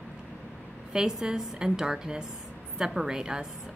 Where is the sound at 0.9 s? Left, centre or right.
Centre.